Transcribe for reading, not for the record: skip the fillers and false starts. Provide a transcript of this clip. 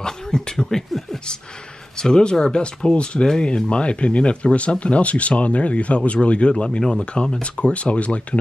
Bothering doing this. So those are our best pulls today, in my opinion. If there was something else you saw in there that you thought was really good, let me know in the comments. Of course, I always like to know.